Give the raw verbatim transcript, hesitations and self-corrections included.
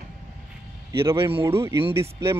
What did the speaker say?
ఇరవై మూడు in display.